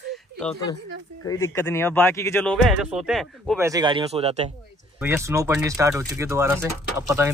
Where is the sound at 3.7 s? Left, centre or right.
Centre.